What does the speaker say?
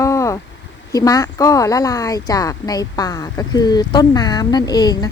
ก็หิมะก็ละลายจากในป่าก็คือต้นน้ำนั่นเองนะ